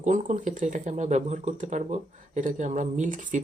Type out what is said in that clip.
কোন কোন ক্ষেত্রে এটাকে আমরা ব্যবহার করতে পারবো? এটাকে আমরা মিল্ক।